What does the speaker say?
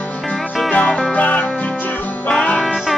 So don't rock the jukebox.